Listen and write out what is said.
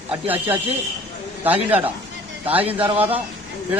అట్టి వచ్చి తాగిండట. తాగిన తర్వాత.